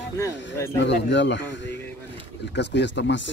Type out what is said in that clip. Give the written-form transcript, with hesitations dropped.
Más redondeada el casco ya está más.